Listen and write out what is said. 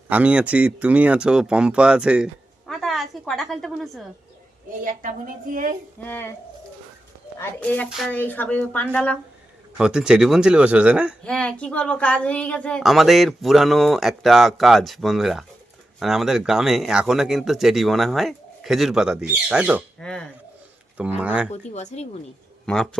আমি আছি, তুমি আছো, পম্পা আছে। মাতা আজকে কটা খালতে বুনেছো? এই একটা বুনেছি এই। হ্যাঁ। আর এই একটা এই সবে পান্ডালাম। ও, তুই চেটি বুনছিলে বসে বসে না? হ্যাঁ, কি করবো, কাজ হয়ে গেছে। আমাদের পুরানো একটা কাজ বন্ধুরা, মানে আমাদের গ্রামে এখনো কিন্তু চেটি বোনা হয় খেজুর পাতা দিয়ে, তাই তো? হ্যাঁ। তো মা প্রতি বছরই বুনি। মা।